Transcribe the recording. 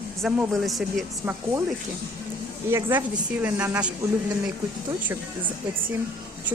Замовили собі смаколики і, як завжди, сіли на наш улюблений куточок з оцим.